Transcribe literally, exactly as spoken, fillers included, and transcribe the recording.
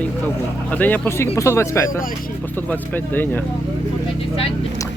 Кавун. А диня по скільки? По сто двадцять п'ять, так? По сто двадцять п'ять диня.